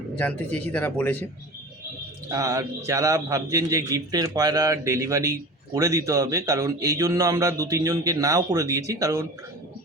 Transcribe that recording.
জানতে চেয়েছি, তারা বলেছে। আর যারা ভাবছেন যে গিফটের পায়রা ডেলিভারি করে দিতে হবে, কারণ এই জন্য আমরা দু তিনজনকে নাও করে দিয়েছি, কারণ।